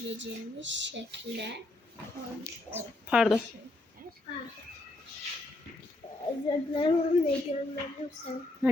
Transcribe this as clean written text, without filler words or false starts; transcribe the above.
Bileceğimiz şekle koymuş olduk. Pardon. Özür dilerim anne, görmedim seni.